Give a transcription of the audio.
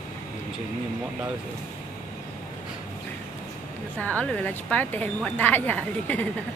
Ntshe nyiaj muab dawb xwb. Xav ob lwm los tsis paub tias muab dab yam li.